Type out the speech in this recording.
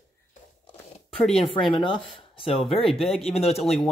Pretty in frame enough. So very big, even though it's only